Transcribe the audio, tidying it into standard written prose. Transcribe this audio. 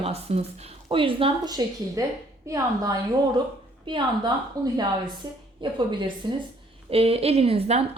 O yüzden bu şekilde bir yandan yoğurup bir yandan un ilavesi yapabilirsiniz. Elinizden